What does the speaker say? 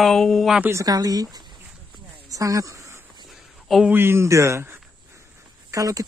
Apik sekali. Sangat indah. Kalau kita